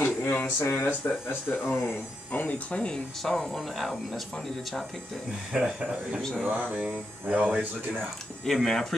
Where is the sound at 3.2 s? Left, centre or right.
Centre.